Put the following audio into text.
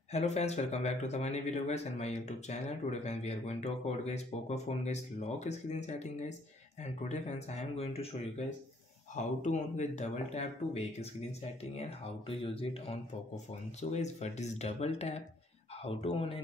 Hello friends, welcome back to the my video guys and my YouTube channel. Today friends we are going to talk about guys Pocophone guys lock screen setting guys, and today friends I am going to show you guys how to on guys double tap to wake screen setting and how to use it on Pocophone. So guys, what is double tap, how to on and